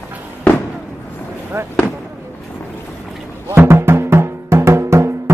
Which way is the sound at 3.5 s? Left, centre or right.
Right.